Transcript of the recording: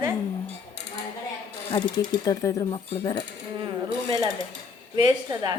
ಅದಕ್ಕೆ ಕಿತ್ತಾಡ್ತಾಯಿದ್ರು ಮಕ್ಕಳು ಬೇರೆ. ರೂಮ್ ಎಲ್ಲ ಅದೇ ವೇಸ್ಟ್ ಅದ.